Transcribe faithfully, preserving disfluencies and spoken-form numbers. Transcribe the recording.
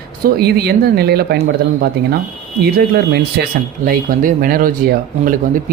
So இது எந்த நிலையில் பயன்படுத்தலாம்னு பார்த்தீங்கன்னா, irregular menstruation, like வந்து மெனரோஜியா, உங்களுக்கு வந்து.